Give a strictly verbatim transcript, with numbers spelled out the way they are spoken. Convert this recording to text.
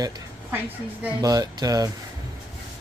Pranks these days. But uh,